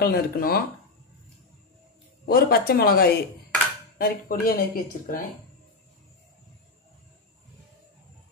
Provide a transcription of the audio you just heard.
இருக்கணும். ஒரு பச்சை மிளகாய் நறுக்கி பொடியாக நறுக்கி வச்சுருக்கிறேன்.